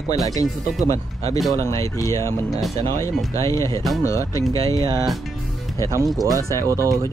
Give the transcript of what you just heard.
Quay lại kênh YouTube của mình. Ở video lần này thì mình sẽ nói một cái hệ thống nữa trên cái hệ thống của xe ô tô của.